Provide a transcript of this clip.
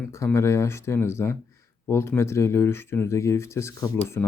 Kamerayı açtığınızda voltmetre ile ölçtüğünüzde geri vites kablosuna.